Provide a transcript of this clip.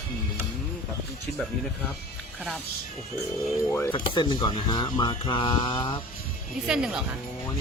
ตัดเป็นชิ้นแบบนี้นะครับ ครับ โอ้โหสักเส้นหนึ่งก่อนนะฮะ มาครับ นี่เส้นหนึ่งเหรอคะ โอ้